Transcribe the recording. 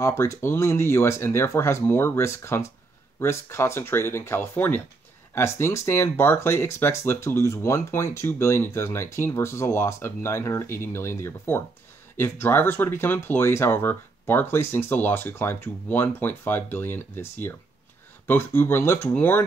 Operates only in the U.S. and therefore has more risk concentrated in California. As things stand, Barclay expects Lyft to lose $1.2 billion in 2019 versus a loss of $980 million the year before. If drivers were to become employees, however, Barclay thinks the loss could climb to $1.5 billion this year. Both Uber and Lyft warned